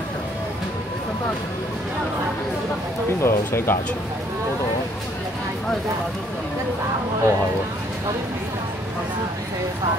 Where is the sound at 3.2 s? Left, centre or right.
Left.